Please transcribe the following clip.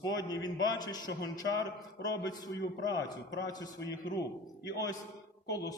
Господній, він бачить, що гончар робить свою працю, працю своїх рук. І ось коло.